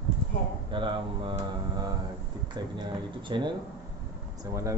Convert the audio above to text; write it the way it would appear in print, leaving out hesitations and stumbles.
Dalam kita punya YouTube channel. So malam.